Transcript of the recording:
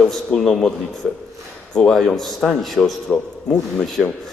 Wspólną modlitwę, wołając: wstań siostro, módlmy się.